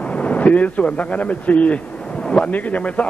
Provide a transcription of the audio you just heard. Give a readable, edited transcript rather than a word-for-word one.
ทีนี้ส่วนทางคณะบัญชี วันนี้ก็ยังไม่ทราบ